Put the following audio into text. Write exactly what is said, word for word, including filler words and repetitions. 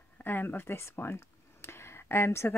um, of this one. Um, so